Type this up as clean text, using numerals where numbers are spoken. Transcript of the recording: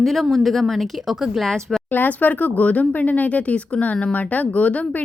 ఇందులో ముందుగా మనకి ఒక గ్లాస్ వరకు గోధుమ పిండిని అయితే తీసుకున్నాను అన్నమాట. గోధుమ పిండి.